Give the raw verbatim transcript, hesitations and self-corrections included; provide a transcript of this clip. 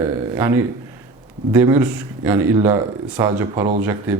Yani demiyoruz yani illa sadece para olacak diye.